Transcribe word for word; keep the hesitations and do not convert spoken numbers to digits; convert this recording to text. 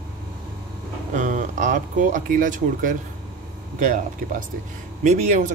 आपको अकेला छोड़कर गया आपके पास से। मे बी ये हो सकता।